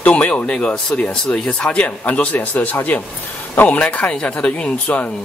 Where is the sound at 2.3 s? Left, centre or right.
Left; by 4.7 s centre.